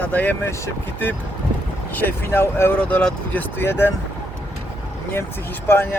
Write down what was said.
Nadajemy szybki typ. Dzisiaj finał Euro do lat 21. Niemcy, Hiszpania.